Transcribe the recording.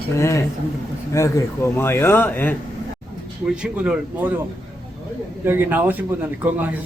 예. 예, 그래, 고마워요. 예. 우리 친구들 모두 여기 나오신 분들은 건강하셨으면.